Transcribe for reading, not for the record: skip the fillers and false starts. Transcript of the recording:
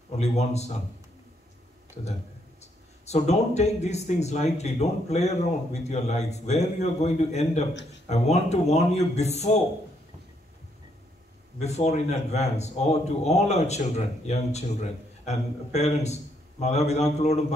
Only one son to that parents. So don't take these things lightly. Don't play around with your life. Where you are going to end up. I want to warn you before in advance, or to all our children, young children, and parents, മാതാപിതാക്കളോടും.